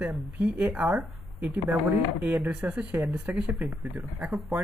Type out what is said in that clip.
VAR এটি memory এই অ্যাড্রেসে আছে, সেই অ্যাড্রেসটাকে সে প্রিন্ট করে দিল। এখন পয়েন্ট।